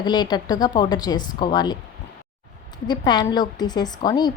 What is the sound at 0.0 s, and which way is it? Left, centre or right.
A woman's voice, centre.